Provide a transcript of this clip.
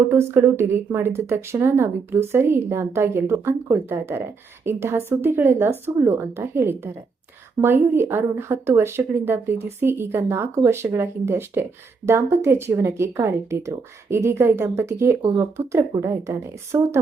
ಫೋಟೋಸ್ಗಳು delete ಮಾಡಿದ ತಕ್ಷಣ ನಾವಿಬ್ರು ಸರಿ ಇಲ್ಲ ಅಂತ ಎಲ್ಲರೂ ಅಂದ್ಕೊಳ್ತಾ ಇದ್ದಾರೆ. ಇಂತಹ ಸುದ್ದಿಗಳೆಲ್ಲ ಸುಳ್ಳು ಅಂತ ಹೇಳಿದ್ದಾರೆ. ಮಯೂರಿ ಅರುಣ್ 10 ವರ್ಷಗಳಿಂದ ಪ್ರೀತಿಸಿ ಈಗ 4 ವರ್ಷಗಳ ಹಿಂದೆ ಅಷ್ಟೇ ದಾಂಪತ್ಯ ಜೀವನಕ್ಕೆ ಕಾಲಿಟ್ಟಿದ್ರು. ಇದೀಗ ಈ ದಂಪತಿಗೆ ಓರ್ವ ಪುತ್ರ ಕೂಡ ಇದ್ದಾನೆ. ಸೊ.